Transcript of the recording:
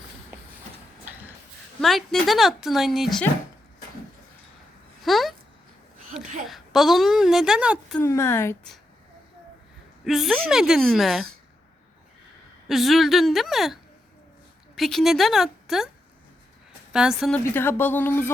Mert, neden attın anneciğim? Hı? Balonunu neden attın Mert? Üzülmedin mi? Üzüldün değil mi? Peki neden attın? Ben sana bir daha balonumuz